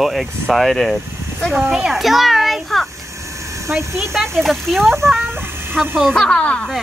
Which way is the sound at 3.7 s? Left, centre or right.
Right.